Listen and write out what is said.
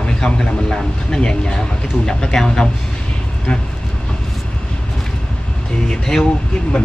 Hay không, hay là mình làm một cách nó nhàn nhã và cái thu nhập nó cao hay không ha. Thì theo cái mình.